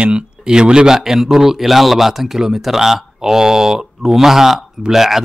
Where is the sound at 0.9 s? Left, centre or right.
Centre.